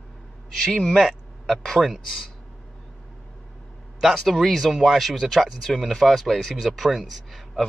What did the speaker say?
She met a prince. That's the reason why she was attracted to him in the first place. He was a prince of